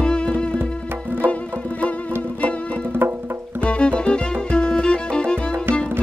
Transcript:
(no speech)